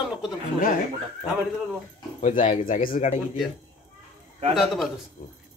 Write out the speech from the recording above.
होय, जागेच गाड्या किती? कुठं आता बाजूस.